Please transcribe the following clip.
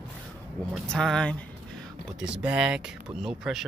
One more time. Put this back, put no pressure.